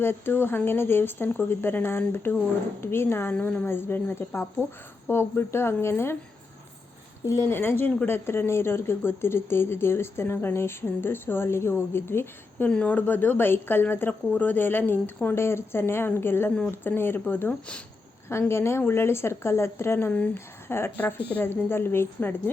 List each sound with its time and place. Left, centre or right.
0.0 s speech: left
3.3 s speech: centre
7.3 s speech: left
7.5 s speech: left
18.3 s speech: left
20.1 s speech: centre
20.3 s speech: left